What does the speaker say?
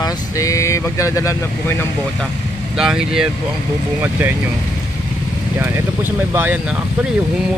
Eh, magdala-dala na po kayo ng bota dahil yan po ang bubungad sa inyo. Yan, ito po sa may bayan na actually.